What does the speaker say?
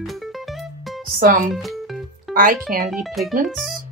Some eye candy pigments.